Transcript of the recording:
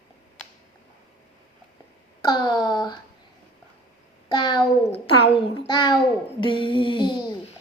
กอ เกา เตา เต้า ดี ดี